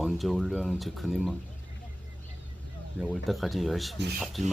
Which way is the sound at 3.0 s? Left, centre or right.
Centre.